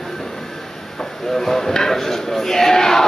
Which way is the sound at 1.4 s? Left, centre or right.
Centre.